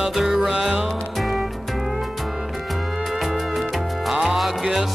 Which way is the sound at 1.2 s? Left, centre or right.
Centre.